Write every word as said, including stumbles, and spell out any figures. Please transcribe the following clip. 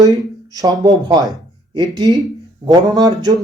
সম্ভব হয়। এটি গণনার জন্য।